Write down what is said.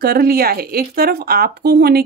कर लिया है। एक तरफ आपको होने।